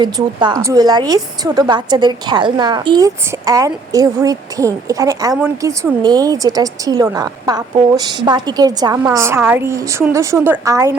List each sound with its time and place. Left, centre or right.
0.0 s a woman's voice: centre